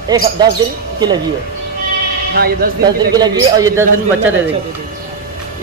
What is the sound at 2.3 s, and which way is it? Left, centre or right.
Speech, right.